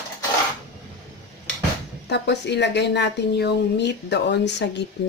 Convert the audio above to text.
Tapos ilagay natin yung meat doon sa gitna.